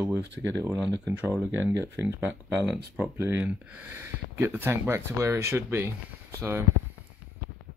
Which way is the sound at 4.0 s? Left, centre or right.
Right.